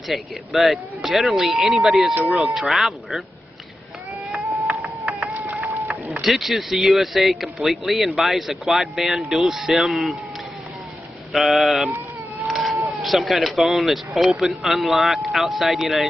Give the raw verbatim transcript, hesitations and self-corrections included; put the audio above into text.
Take it. But generally, anybody that's a world traveler ditches the U S A completely and buys a quad band dual SIM, um, some kind of phone that's open, unlocked outside the United